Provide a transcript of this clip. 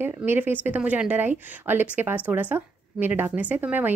मेरे फेस पे तो मुझे अंडर आई और लिप्स के पास थोड़ा सा मेरा डार्कनेस है, तो मैं वहीं।